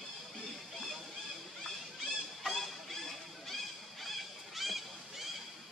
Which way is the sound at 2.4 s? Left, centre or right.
Centre.